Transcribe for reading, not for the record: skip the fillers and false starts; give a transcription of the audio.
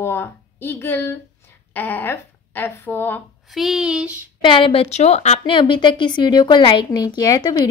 Eagle. F, F for fish. प्यारे बच्चों, आपने अभी तक इस वीडियो को लाइक नहीं किया है तो वीडियो।